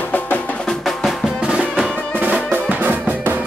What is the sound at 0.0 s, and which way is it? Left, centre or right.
Music, left.